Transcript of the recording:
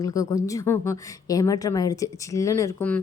எங்களுக்கு கொஞ்சம் ஏமாற்றம் ஆயிடுச்சு. சில்லுன்னு இருக்கும்.